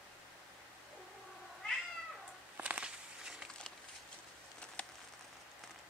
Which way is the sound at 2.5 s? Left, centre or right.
Centre.